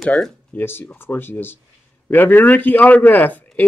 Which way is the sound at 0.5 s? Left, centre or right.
Left.